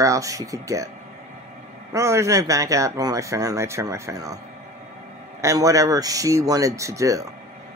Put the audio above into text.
Else she could get. Oh, there's no bank app on my phone. I turned my phone off. And whatever she wanted to do.